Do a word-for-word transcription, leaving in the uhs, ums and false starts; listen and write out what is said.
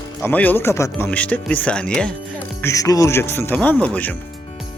Ama yolu kapatmamıştık. Bir saniye. Güçlü vuracaksın, tamam mı babacığım?